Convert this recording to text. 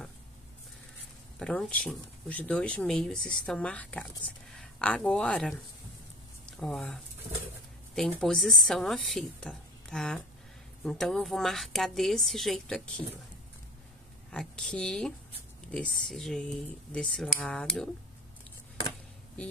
Prontinho, os dois meios estão marcados. Agora, ó, tem posição a fita, tá? Então, eu vou marcar desse jeito aqui, ó. Aqui, desse jeito, desse lado.